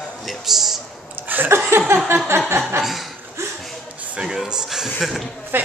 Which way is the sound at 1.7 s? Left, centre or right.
Right.